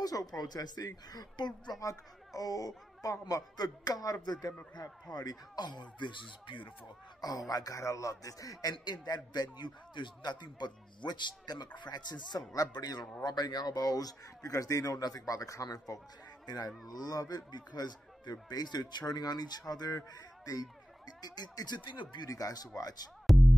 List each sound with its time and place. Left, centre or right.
0.0 s a man's voice: left
1.8 s speech: left
7.2 s speech: left
8.7 s a man's voice: left
10.2 s a man's voice: left
12.7 s a man's voice: left
13.2 s speech: left
16.4 s a man's voice: left
21.2 s a man's voice: left
22.3 s speech: left
23.3 s music: centre